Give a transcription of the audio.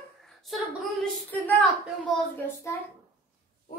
Sonra bunun üstünden atlıyorum. Boğaz göster.